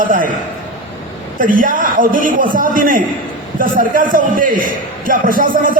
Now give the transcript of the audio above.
आहे. तर या औद्योगिक वसाहतीने जर सरकारचा उद्देश किंवा प्रशासनाचा